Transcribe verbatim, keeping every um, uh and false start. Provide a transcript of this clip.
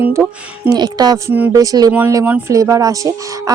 কিন্তু একটা বেশ lemon lemon flavour আসে।